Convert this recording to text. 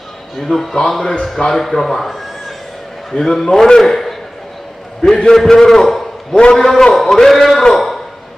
ಇದು ಕಾಂಗ್ರೆಸ್ ಕಾರ್ಯಕ್ರಮ. ಇದನ್ನ ನೋಡಿ ಬಿಜೆಪಿಯವರು, ಮೋದಿಯವರು ಅವ್ರೇನ್ ಹೇಳಿದ್ರು?